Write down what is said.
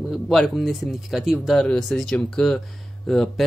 Oarecum nesemnificativ, dar să zicem că per